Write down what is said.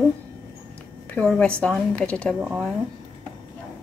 Pure Weston vegetable oil.